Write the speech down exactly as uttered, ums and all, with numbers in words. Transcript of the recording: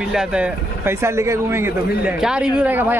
मिल जाता है, पैसा लेके घूमेंगे तो मिल जाएगा। क्या रिव्यू रहेगा भाई?